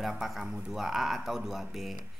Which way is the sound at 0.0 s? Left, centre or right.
Centre.